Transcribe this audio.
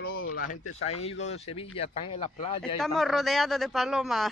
La gente se ha ido de Sevilla, están en las playas. Estamos rodeados de palomas.